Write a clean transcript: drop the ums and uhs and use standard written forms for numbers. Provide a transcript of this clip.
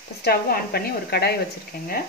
இப்போ stove on பண்ணி ஒரு கடாய் வச்சுருக்கேங்க.